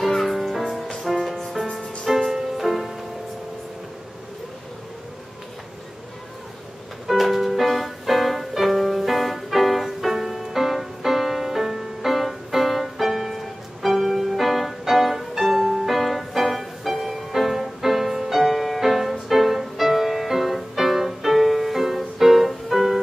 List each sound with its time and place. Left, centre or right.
0.0 s music: centre
7.1 s music: centre